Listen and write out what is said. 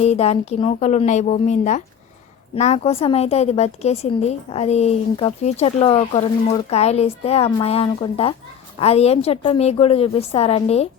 దానికి నూకలు ఉన్నాయి భూమి మీద. నా కోసం అయితే అది బతికేసింది. అది ఇంకా ఫ్యూచర్లో ఒక 2-3 కాయలు ఇస్తే అమ్మాయి అనుకుంటా. అది ఏం చెట్టో మీకు కూడా చూపిస్తారండి.